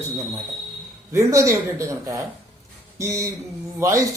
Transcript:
అనమాట. రెండోది ఏమిటంటే కనుక ఈ వాయిస్.